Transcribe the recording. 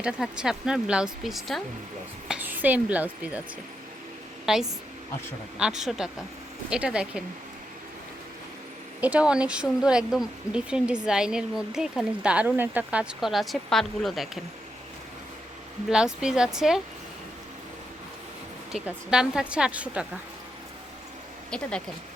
এটা থাকছে আপনার ব্লাউজ পিসটা, same blouse piece আছে। প্রাইস 800 টাকা। 800 টাকা। এটা দেখেন, এটাও অনেক সুন্দর, একদম ডিফারেন্ট ডিজাইনের মধ্যে। এখানে দারুণ একটা কাজ করা আছে। পাড়গুলো দেখেন, ব্লাউজ পিস আছে, ঠিক আছে। দাম থাকছে 800 টাকা। এটা দেখেন।